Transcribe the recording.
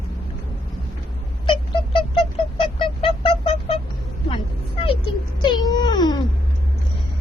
หมั่นไส้จริงๆ